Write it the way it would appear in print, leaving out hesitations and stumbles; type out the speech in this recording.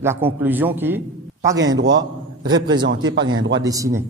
Lakonklizion ki pa gagn drwa reprezante, pa gagn drwa desine.